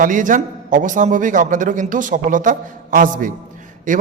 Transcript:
চালিয়ে যান, অবশ্যম্ভাবিক আপনাদেরও কিন্তু সফলতা আসবে।